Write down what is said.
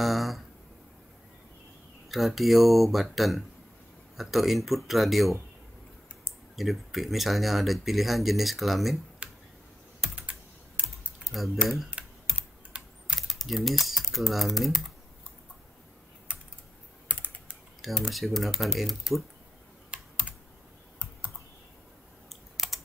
Radio button atau input radio. Jadi misalnya ada pilihan jenis kelamin, label jenis kelamin, kita masih gunakan input.